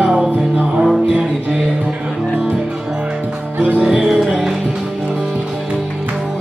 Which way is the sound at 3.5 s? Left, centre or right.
Right.